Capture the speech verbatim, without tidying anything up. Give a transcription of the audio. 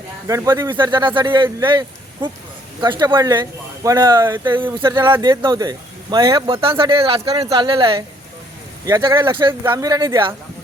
गणपती विसर्जनासाठी लय खूप कष्ट पडले, पण अ, ते विसर्जनाला देत नव्हते. मग हे मतांसाठी राजकारण चाललेलं आहे, याच्याकडे लक्ष गांभीर्याने द्या.